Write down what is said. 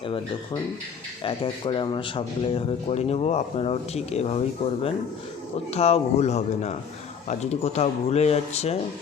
এবার দেখুন এক এক করে আমরা সবগুলো এভাবে করে নেব। আপনারাও ঠিক এভাবেই করবেন, কোথাও ভুল হবে না। আর যদি কোথাও ভুল হয়ে যাচ্ছে।